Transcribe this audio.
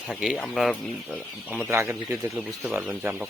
থাকি। আমরা আমাদের আগের ভিডিও দেখলে বুঝতে পারবেন যে আমরা।